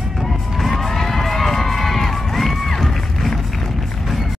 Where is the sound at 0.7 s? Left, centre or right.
Centre.